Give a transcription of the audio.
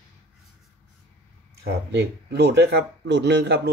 ครับ เลขรูดเลยครับ รูด 1 ครับ รูด